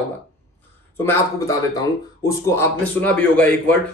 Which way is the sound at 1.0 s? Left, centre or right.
Centre.